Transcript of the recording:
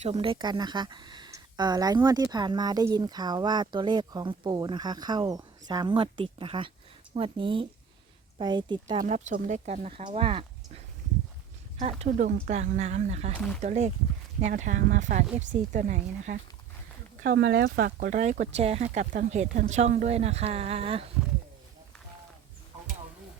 ชมด้วยกันนะคะ หลายงวดที่ผ่านมาได้ยินข่าวว่าตัวเลขของปู่นะคะ เข้า3งวดติดนะคะ งวดนี้ ไปติดตามรับชมด้วยกันนะคะว่า พระธุดงค์กลางน้ำนะคะ มีตัวเลขแนวทางมาฝาก FC ตัวไหนนะคะ เข้ามาแล้วฝากกดไลค์กดแชร์ให้กับทางเพจทางช่องด้วยนะคะ เขาก็เอารูป